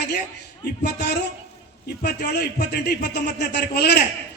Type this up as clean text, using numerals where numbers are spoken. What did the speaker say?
ಆಗಲಿ 26, 27, 28, 29ನೇ ತಾರೀಕು ಒಳಗಡೆ.